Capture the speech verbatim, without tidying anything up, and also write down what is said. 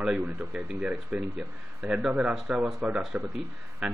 Unit. Okay, I think they are explaining here. The head of a Rashtra was called Rashtrapati and.